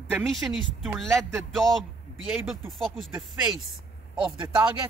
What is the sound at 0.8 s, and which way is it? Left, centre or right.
A man's voice, centre.